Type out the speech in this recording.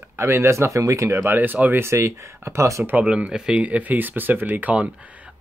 I mean, there's nothing we can do about it. It's obviously a personal problem if he specifically can't